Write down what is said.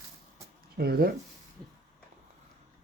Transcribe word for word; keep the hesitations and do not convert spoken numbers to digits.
Şöyle.